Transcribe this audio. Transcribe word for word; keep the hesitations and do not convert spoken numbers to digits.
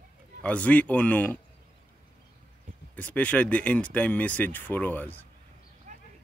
As we all know, especially the end time message followers,